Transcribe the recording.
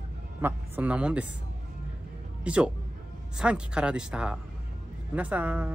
まあそんなもんです。以上、3期からでした。皆さん。